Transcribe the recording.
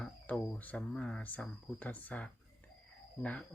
Arahato sammāsambuddhassa. Namo